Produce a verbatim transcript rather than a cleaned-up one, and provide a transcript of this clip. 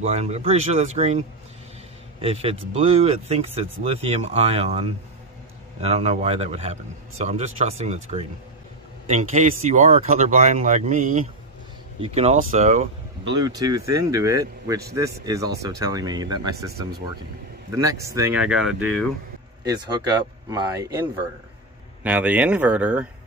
Blind, but I'm pretty sure that's green. If it's blue, it thinks it's lithium ion. I don't know why that would happen. So I'm just trusting that's green. In case you are colorblind like me, you can also Bluetooth into it, which this is also telling me that my system's working. The next thing I gotta do is hook up my inverter. Now the inverter